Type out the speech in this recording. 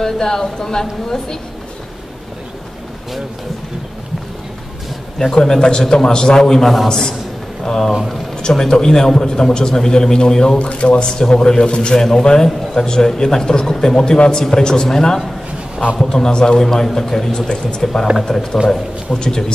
Povedal Tomáš Milesík. Ďakujeme, takže Tomáš, zaujíma nás, v čom je to iné oproti tomu, čo sme videli minulý rok. Veľa ste hovorili o tom, že je nové, takže jednak trošku k tej motivácii, prečo zmena, a potom nás zaujímajú také rídzo technické parametre, ktoré určite